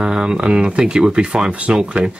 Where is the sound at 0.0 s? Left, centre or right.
Centre.